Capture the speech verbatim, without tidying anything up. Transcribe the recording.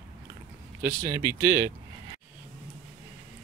This gonna be did.